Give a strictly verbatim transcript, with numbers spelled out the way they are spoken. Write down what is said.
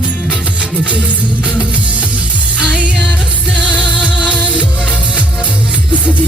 Мовчить золото, а я розтану у світі.